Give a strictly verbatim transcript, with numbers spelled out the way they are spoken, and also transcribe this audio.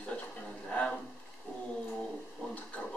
فات وكاين هذا العام، ونذكر.